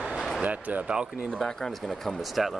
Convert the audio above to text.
That balcony in the background is going to come with Statler